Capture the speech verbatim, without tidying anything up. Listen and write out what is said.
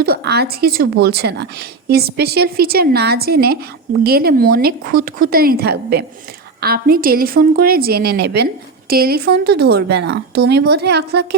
আজ কিছু বলছে না। স্পেশাল ফিচার না জেনে গেলে মনে খুঁতখুঁতানি থাকবে। আপনি টেলিফোন করে জেনে নেবেন। টেলিফোন তো ধরবে না। তুমি বোধহয় আখলাককে।